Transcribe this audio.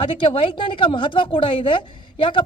ಅದಕ್ಕೆ ವೈಜ್ಞಾನಿಕ ಮಹತ್ವ ಕೂಡ ಇದೆ. ಯಾಕಪ್ಪ?